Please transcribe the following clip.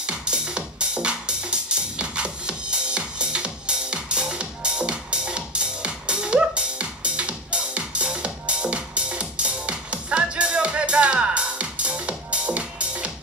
30秒経過。